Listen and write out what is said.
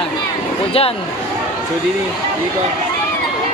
O dyan. So, dini, dito.